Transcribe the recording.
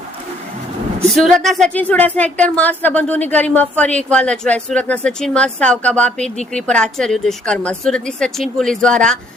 સુરતના સચિન સુડા સેક્ટરમાં સંબંધોની ગરિમા ફરી એકવાર લજવાઈ. સુરતના સચિનમાં સાવકા બાપે દીકરી પર આચર્યું દુષ્કર્મ. સુરતની સચિન પોલીસ દ્વારા.